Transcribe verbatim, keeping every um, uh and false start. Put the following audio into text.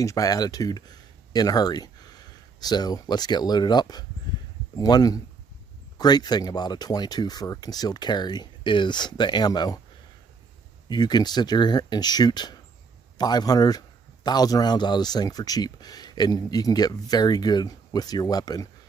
My attitude in a hurry. So let's get loaded up. One great thing about a twenty-two for concealed carry is the ammo. You can sit there and shoot five hundred thousand rounds out of this thing for cheap, and you can get very good with your weapon.